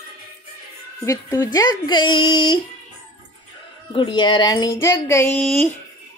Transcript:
बिट्टू जग गई, गुड़िया रानी जग गई।